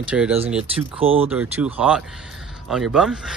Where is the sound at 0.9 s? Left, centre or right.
Centre.